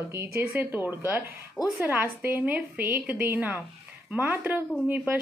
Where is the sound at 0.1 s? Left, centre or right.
Right.